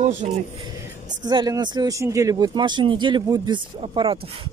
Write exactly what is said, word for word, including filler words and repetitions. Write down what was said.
Сказали, на следующей неделе будет. Маша неделю будет без аппаратов.